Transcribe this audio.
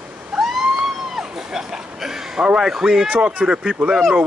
All right, Queen, talk to the people. Let them know.